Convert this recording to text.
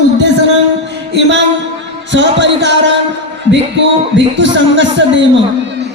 Uddesanang imang saparikaran bhikkhu bhikkhu sanghassa dema.